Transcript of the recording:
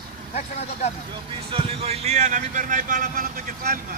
Παίξε με τον Γκάμπι. Πιο πίσω λίγο Ηλία, να μην περνάει μπάλα πάνω από το κεφάλι μας.